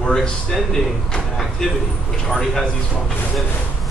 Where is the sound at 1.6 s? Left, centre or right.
Centre.